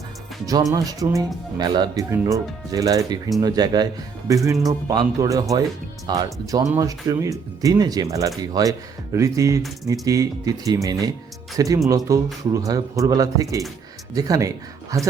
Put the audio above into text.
জন্মাষ্টমী মেলা বিভিন্ন জেলায়, বিভিন্ন জায়গায়, বিভিন্ন প্রান্তরে হয়। আর জন্মাষ্টমীর দিনে যে মেলাটি হয় রীতি নীতি তিথি মেনে, সেটি মূলত শুরু হয় ভোরবেলা থেকেই, যেখানে হাজার।